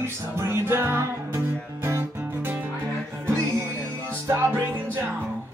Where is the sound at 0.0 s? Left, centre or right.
Right.